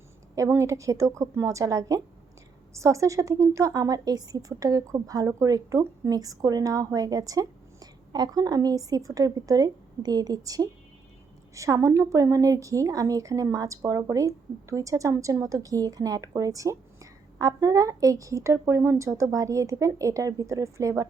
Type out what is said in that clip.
এবং এটা খেতেও খুব মজা লাগে। সসের সাথে কিন্তু আমার এই সি ফুডটাকে খুব ভালো করে একটু মিক্স করে নেওয়া হয়ে গেছে। এখন আমি এই সি ফুডের ভিতরে দিয়ে দিচ্ছি সামান্য পরিমাণের ঘি। আমি এখানে মাছ বরাবরই 2 চা চামচের মতো ঘি এখানে অ্যাড করেছি। আপনারা এই ঘিটার পরিমাণ যত বাড়িয়ে দিবেন, এটার ভিতরে ফ্লেভার।